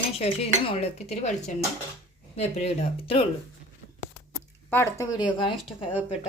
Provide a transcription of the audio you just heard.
അതിന് ശേഷം ഇതിന് മുകളിലേക്ക് ഇത്തിരി വെളിച്ചെണ്ണ വേപ്പില ഇടാം. ഇത്രയേ ഉള്ളൂ. അപ്പോൾ അടുത്ത വീഡിയോ കാണാൻ ഇഷ്ടപ്പെട്ട.